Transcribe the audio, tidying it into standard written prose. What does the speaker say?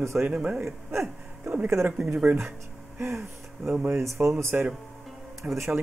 Isso aí, né? Mas é aquela brincadeira comigo de verdade. Não, mas falando sério, eu vou deixar o link.